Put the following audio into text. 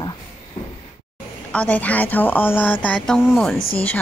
我哋太肚餓啦，但係東門市場。